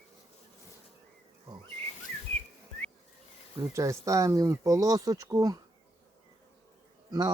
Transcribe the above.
Включай, ставимо йому полосочку. На.